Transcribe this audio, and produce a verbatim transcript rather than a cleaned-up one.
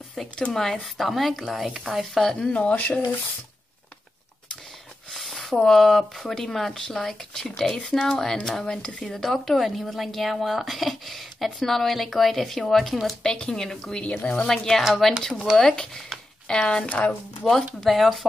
sick to my stomach. Like, I felt nauseous for pretty much like two days now, and I went to see the doctor and he was like, yeah, well, that's not really great if you're working with baking ingredients. I was like, yeah, I went to work and I was there for